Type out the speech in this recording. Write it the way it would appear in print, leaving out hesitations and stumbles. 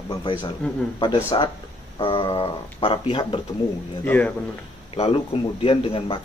Bang Faisal. Pada saat para pihak bertemu, ya toh? Iya, benar. Lalu kemudian dengan